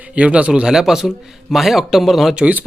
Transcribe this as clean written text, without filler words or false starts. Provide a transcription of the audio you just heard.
योजना सुरू झाल्यापासून माहे ऑक्टोबर 2024.